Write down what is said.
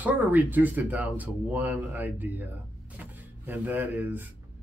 Sort of reduced it down to one idea, and that is